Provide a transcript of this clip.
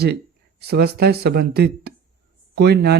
સ્વાસ્થ્ય સંબંધિત કોઈ નાની.